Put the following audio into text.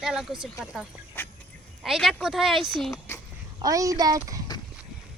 তেলাকুচুর পাতা। এই দেখ কোথায় আইছি, ওই দেখ।